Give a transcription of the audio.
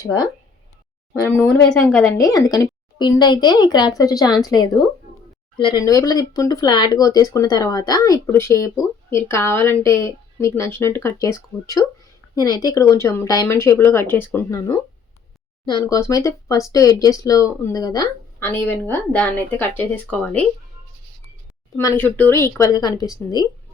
మనం నూనె వేసాం కదండి, అందుకని పిండి అయితే క్రాక్స్ వచ్చే ఛాన్స్ లేదు. ఇలా రెండు వైపులా తిప్పుకుంటూ ఫ్లాట్గా ఒత్తేసుకున్న తర్వాత ఇప్పుడు షేపు మీరు కావాలంటే మీకు నచ్చినట్టు కట్ చేసుకోవచ్చు. నేనైతే ఇక్కడ కొంచెం డైమండ్ షేప్లో కట్ చేసుకుంటున్నాను. దానికోసం అయితే ఫస్ట్ ఎడ్జెస్లో ఉంది కదా అన్ఈవెన్గా, దాన్ని అయితే కట్ చేసేసుకోవాలి. మనకి చుట్టూరు ఈక్వల్గా కనిపిస్తుంది.